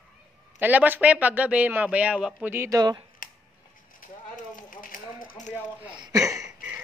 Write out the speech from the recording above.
Lalabas po yan paggabi, mga bayawak po dito. Sa araw, mukhang bayawak lang.